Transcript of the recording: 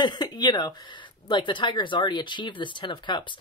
You know, like the tiger has already achieved this Ten of Cups.